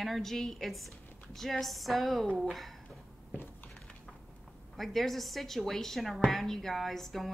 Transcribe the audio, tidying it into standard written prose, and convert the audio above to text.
Energy. It's just so, like, there's a situation around you guys going